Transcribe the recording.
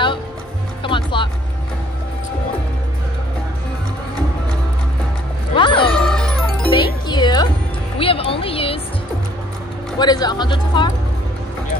Out. Come on, slot. Wow. Thank you. We have only used, what is it, 100 so far? Yeah.